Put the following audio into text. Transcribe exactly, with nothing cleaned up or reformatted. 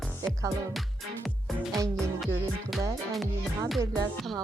ve kalın. En yeni görüntüler, en yeni haberler kanal.